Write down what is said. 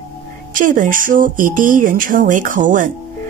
这本书以第一人称为口吻。